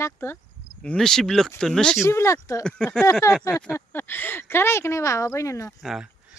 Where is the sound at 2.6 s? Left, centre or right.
Centre.